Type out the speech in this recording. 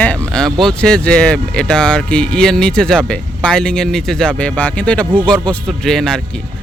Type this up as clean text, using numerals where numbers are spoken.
বলছে যে এটা আর কি ইয়ের নিচে যাবে, পাইলিংয়ের নিচে যাবে, বা কিন্তু এটা ভূগর্ভস্থ ড্রেন আর কি।